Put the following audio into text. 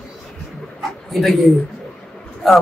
இன்றைக்கு.